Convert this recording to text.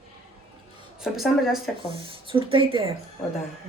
ಸ್ವಲ್ಪ ಸಾಂಬಾರು ಜಾಸ್ತಿ ಹಾಕೋ. ಸುಡ್ತೈತೆ. ಹೌದಾ?